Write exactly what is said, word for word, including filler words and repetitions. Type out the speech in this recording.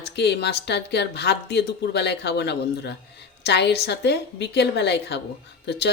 আজকে এই মাছটা আজকে আর ভাত দিয়ে দুপুরবেলায় খাবো না বন্ধুরা, চায়ের সাথে বিকেলবেলায় খাবো। তো।